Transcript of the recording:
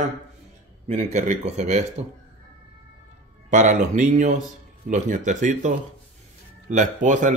Miren qué rico se ve esto. Para los niños, los nietecitos, la esposa.